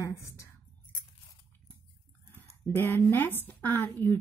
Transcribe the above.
Their nests are